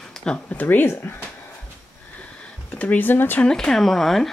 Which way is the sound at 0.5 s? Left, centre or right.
Left.